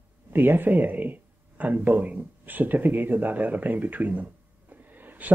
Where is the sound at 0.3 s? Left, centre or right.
Right.